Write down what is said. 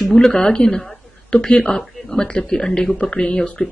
खुशबू लगा के ना तो फिर आप मतलब कि अंडे को पकड़ें या उसके।